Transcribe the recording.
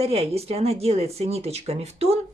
Если она делается ниточками в тон,